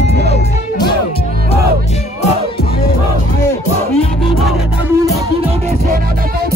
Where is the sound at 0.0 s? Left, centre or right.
Left.